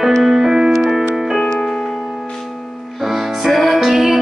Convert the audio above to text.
好き。